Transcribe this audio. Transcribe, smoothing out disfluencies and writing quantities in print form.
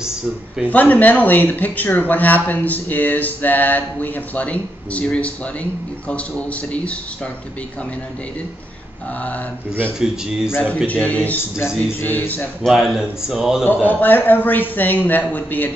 Fundamentally, the picture of what happens is that we have flooding, serious flooding. Coastal cities start to become inundated. Refugees, epidemics, diseases, violence, all of that. Everything that would be a